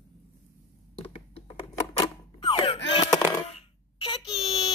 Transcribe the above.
Cookie.